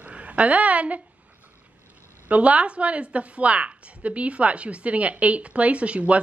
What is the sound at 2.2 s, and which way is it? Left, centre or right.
A woman's voice, right.